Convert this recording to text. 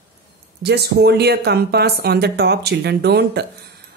Just hold your compass on the top, children. Don't